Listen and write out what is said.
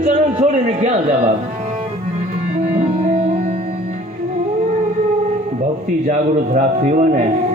ચરણ છોડીને ક્યાં જવા? ભક્તિ જાગૃત રાખવી હોય ને.